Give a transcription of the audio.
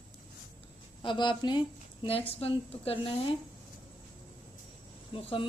अब आपने नेक्स्ट बंद करना है। मुखम्मर।